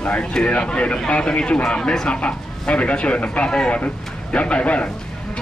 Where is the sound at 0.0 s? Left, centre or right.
Left.